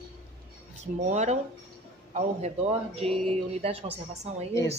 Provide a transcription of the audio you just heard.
Que moram ao redor de unidade de conservação, é isso?